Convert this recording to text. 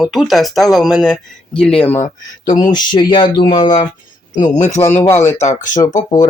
Отут стала у мене дилема, тому що я думала, ну, ми планували так, що попора.